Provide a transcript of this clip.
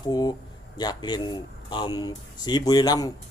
ผู้อยากเล่น สีบุรีรัมย์